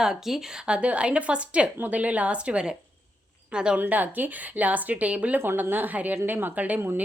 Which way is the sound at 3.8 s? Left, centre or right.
Right.